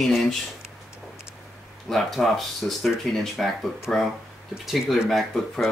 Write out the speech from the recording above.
Inch laptops, this 13-inch MacBook Pro. The particular MacBook Pro.